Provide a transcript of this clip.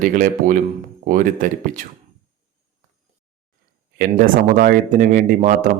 പോലും കോരിത്തരിപ്പിച്ചു. എന്റെ സമുദായത്തിന് വേണ്ടി മാത്രം.